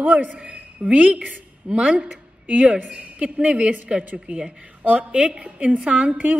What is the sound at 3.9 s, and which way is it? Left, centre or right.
Speech, right.